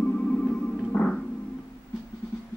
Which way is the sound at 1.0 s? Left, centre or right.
Centre.